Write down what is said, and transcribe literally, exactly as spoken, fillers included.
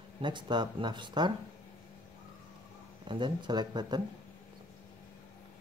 Next, tap Navstar and then select button.